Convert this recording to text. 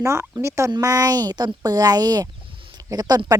เนาะ มีต้นไม้ ต้นเปือย แล้วก็ต้นประ